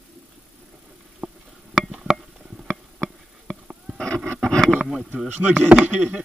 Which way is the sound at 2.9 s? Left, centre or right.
Centre.